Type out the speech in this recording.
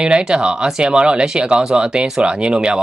United ဟာအာဆီယံမှာတော့လက်ရှိအကောင်းဆုံးအသင်းဆိုတာငြင်းလို့မရပါ။